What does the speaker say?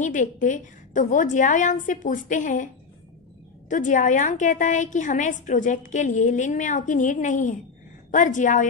देखते तो वो जियाओयांग से पूछते हैं। तो जियाओयांग कहता है कि हमें इस प्रोजेक्ट के लिए लिन मियाओ की नीड नहीं है, पर जियाओ।